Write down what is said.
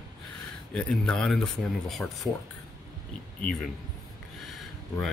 And not in the form of a hard fork, even. Right.